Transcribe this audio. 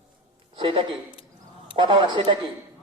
সেটা কি? কথা বলা, সেটা কি?